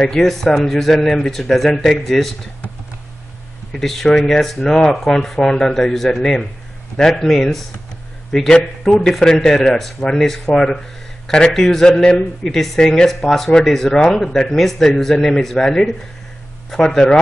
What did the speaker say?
I give some username which doesn't exist, it is showing as no account found on the username. That means we get two different errors. One is for correct username, it is saying as password is wrong, that means the username is valid. For the wrong